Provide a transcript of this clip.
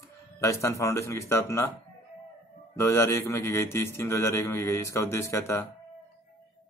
Rajasthan foundation की स्थापना 2001 में की गई, 30/3/2001 में की गई। इसका उद्देश्य क्या था?